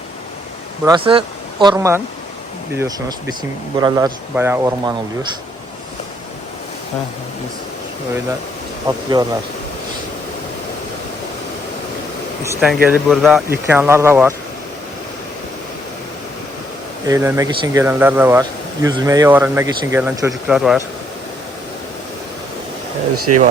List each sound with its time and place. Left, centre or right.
0.9 s speech: centre
8.9 s speech: centre
12.4 s speech: centre
17.1 s speech: centre
23.3 s speech: right